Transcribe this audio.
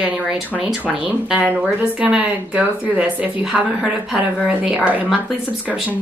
January 2020, and we're just gonna go through this. If you haven't heard of Petover, they are a monthly subscription